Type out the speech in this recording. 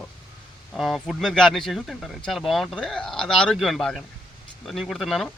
Food మీద garnish చేసి తింటారు. చాలా బాగుంటుంది, అది ఆరోగ్యం అండి బాగా. నేను కూడా తిన్నాను.